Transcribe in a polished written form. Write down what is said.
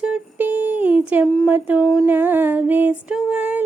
చుట్టి చెమ్మతోన వేస్టువలే.